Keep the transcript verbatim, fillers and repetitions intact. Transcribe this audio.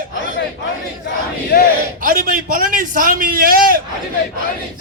அடிமை பழனிசாமியே.